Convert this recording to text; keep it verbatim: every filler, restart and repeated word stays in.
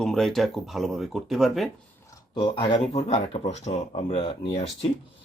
তোমরা এটা খুব ভালোভাবে করতে পারবে। তো আগামী পর্বে আর একটা প্রশ্ন আমরা নিয়ে আসছি।